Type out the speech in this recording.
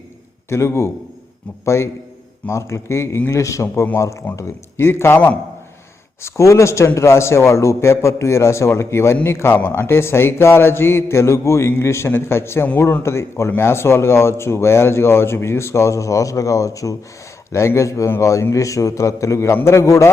తెలుగు 30 మార్కులకి, ఇంగ్లీష్ 30 మార్కులు ఉంటుంది. ఇది common. School assistant రాసేవాళ్ళు, పేపర్ 2 రాసేవాళ్ళకి ఇవన్నీ కామన్. అంటే సైకాలజీ, తెలుగు, ఇంగ్లీష్ అనేది ఖచ్చితంగా మూడు ఉంటుంది. వాళ్ళు మ్యాథ్స్ వాళ్ళు కావచ్చు, బయాలజీ కావచ్చు, ఫిజిక్స్ కావచ్చు, సోషల్ కావచ్చు, లాంగ్వేజ్ కావచ్చు, ఇంగ్లీషు, తర్వాత తెలుగు, వీళ్ళందరూ కూడా.